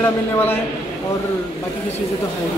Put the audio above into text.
मिलने वाला है और बाकी की चीज़ें तो है ही।